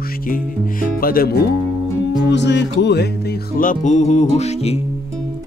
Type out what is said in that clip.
Под музыку этой хлопушки.